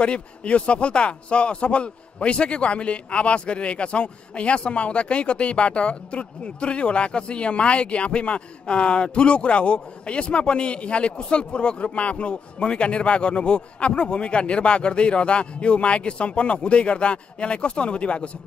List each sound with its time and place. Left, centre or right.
0.0 s speech: left